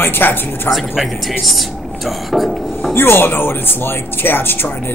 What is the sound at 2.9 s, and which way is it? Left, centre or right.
Speech, left.